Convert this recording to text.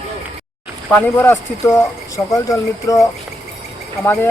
পানিবরাস্থিত সকল জলমিত্র আমাদের।